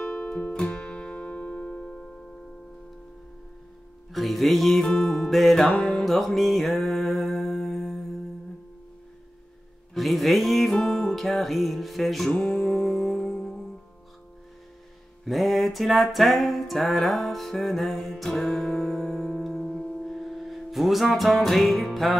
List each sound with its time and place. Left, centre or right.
0.0 s music: centre
4.1 s music: centre
9.9 s music: centre
12.3 s music: left
15.2 s music: centre